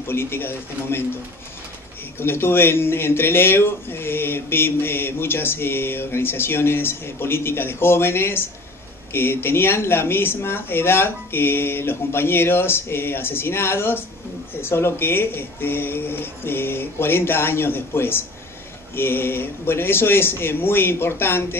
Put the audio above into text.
Política de este momento. Cuando estuve en Trelew, vi muchas organizaciones políticas de jóvenes que tenían la misma edad que los compañeros asesinados, solo que 40 años después. Bueno, eso es muy importante.